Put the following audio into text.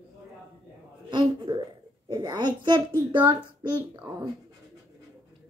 And except the dots paint on.